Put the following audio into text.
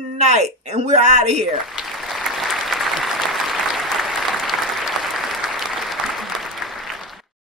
Night. And we're out of here.